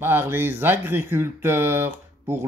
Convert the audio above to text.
Par les agriculteurs pour.